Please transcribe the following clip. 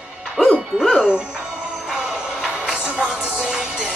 Ooh, glue.